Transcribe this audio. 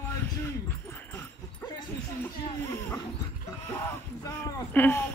June. Christmas in June. Zara.